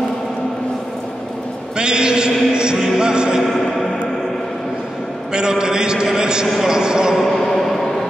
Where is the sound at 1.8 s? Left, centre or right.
Right.